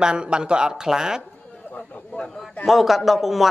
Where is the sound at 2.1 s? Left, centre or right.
Centre.